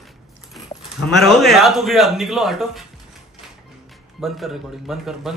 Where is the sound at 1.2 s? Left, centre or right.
Centre.